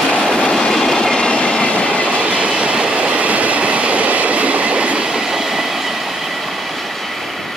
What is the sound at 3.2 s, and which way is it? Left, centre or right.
Train, right.